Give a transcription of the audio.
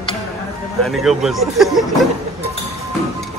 आणि गप बस.